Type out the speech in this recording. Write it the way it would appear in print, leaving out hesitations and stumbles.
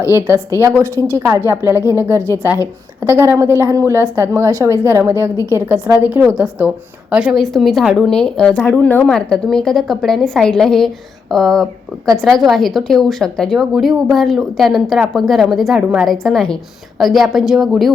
येत असते. या गोष्टींची काळजी आपल्याला घेणं गरजेचं आहे. आता घरामध्ये लहान मुलं असतात, मग अशा वेळेस घरामध्ये अगदी केरकचरा देखील होत असतो. अशा वेळेस तुम्ही झाडू न मारता तुम्ही एखाद्या कपड्याने साईडला हे कचरा जो आहे तो ठेवू शकता. जेव्हा गुढी उभारलो त्यानंतर आपण घरामध्ये झाडू मारायचा नाही. अगदी आपण जेव्हा गुढी